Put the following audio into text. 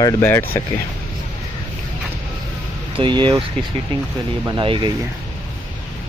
Bird बैठ सके। तो ये उसकी सीटिंग के लिए बनाई गई है।